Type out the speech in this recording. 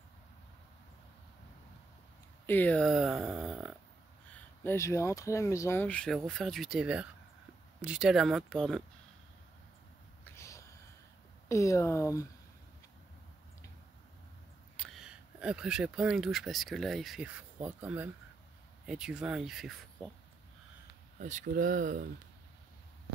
Et là, je vais rentrer à la maison, je vais refaire du thé vert. Du thé à la menthe, pardon. Et après, je vais prendre une douche parce que là, il fait froid quand même. Et du vent, il fait froid. Parce que là...